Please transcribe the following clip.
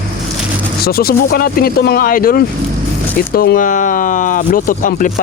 So susubukan natin ito mga idol, itong Bluetooth amplifier.